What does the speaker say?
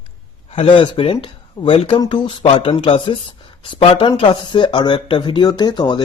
Hello aspirant, welcome to Spartan Classes. Spartan ক্লাসেসে আরও একটা ভিডিওতে তোমাদের।